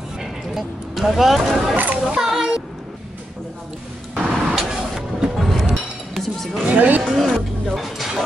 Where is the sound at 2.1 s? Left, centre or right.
Centre.